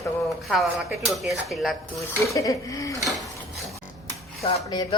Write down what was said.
તો ખાવામાં કેટલું ટેસ્ટી લાગતું છે. તો આપણે.